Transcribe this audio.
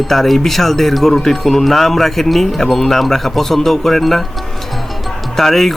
তার এই বিশাল দেহের গরুটির কোনো নাম রাখেননি এবং নাম রাখা পছন্দও করেন না। তার এই